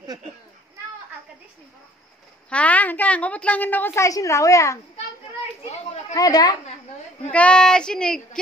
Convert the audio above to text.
Ha, hingke ang obo tlangwi nogo chai sini rawi ang. Hai da? Hingke chini.